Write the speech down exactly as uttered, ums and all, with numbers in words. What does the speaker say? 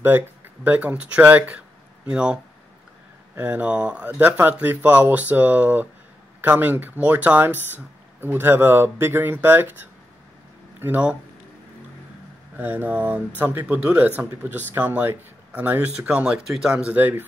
Back back on the track, you know. And uh, definitely if I was uh, coming more times, it would have a bigger impact, you know. And um, some people do that. Some people just come like, and I used to come like three times a day before.